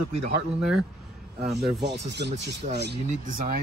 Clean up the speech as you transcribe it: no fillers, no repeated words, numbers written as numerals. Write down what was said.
To Heartland there. Their vault system, it's just a unique design.